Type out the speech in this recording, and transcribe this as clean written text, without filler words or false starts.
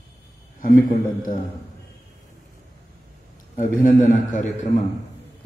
ಹಮ್ಮಿಕೊಂಡಂಥ ಅಭಿನಂದನಾ ಕಾರ್ಯಕ್ರಮ.